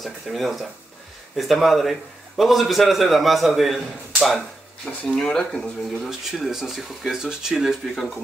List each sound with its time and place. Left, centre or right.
0.0 s a man's voice: centre
6.0 s a man's voice: centre